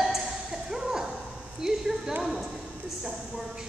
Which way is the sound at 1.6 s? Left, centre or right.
Centre.